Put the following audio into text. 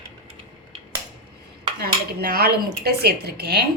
நான் இன்றைக்கி 4 முட்டை சேர்த்துருக்கேன்.